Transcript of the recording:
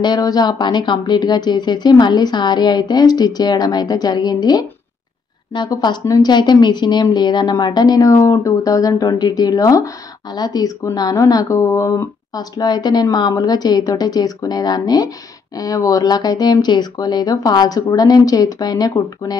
Sunday రోజు ఆ పని కంప్లీట్గా చేసేసి మళ్ళీ శారీ అయితే స్టిచ్ చేయడం అయితే జరిగింది. నాకు ఫస్ట్ నుంచి అయితే మిషన్ ఏం లేదన్నమాట. నేను 2022లో అలా తీసుకున్నాను. నాకు ఫస్ట్లో అయితే నేను మామూలుగా చేతితోటే చేసుకునేదాన్ని, ఓవర్లాక్ అయితే ఏం చేసుకోలేదు. ఫాల్స్ కూడా నేను చేతిపైనే కుట్టుకునే.